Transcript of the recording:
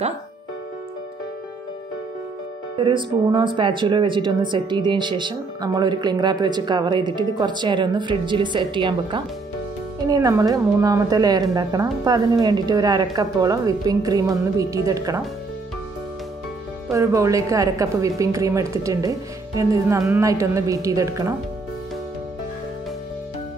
ഒരു സ്പൂണോ സ്പാച്ചുലോ വെച്ചിട്ടൊന്ന് സെറ്റ് ചെയ്തതിന് ശേഷം നമ്മളൊരു ക്ലിംഗ് റാപ്പ് വെച്ച് കവർ ചെയ്തിട്ട് ഇത് കുറച്ച് നേരം ഒന്ന് ഫ്രിഡ്ജിൽ സെറ്റ് ചെയ്യാൻ വെക്കാം. ഇനി നമ്മൾ മൂന്നാമത്തെ ലെയർ ഉണ്ടാക്കണം. അപ്പോൾ അതിന് വേണ്ടിയിട്ട് ഒരു അരക്കപ്പോളം വിപ്പിംഗ് ക്രീം ഒന്ന് ബീറ്റ് ചെയ്തെടുക്കണം. ഒരു ബൗളിലേക്ക് അരക്കപ്പ് വിപ്പിംഗ് ക്രീം എടുത്തിട്ടുണ്ട്. ഇനി ഇത് നന്നായിട്ടൊന്ന് ബീറ്റ് ചെയ്തെടുക്കണം.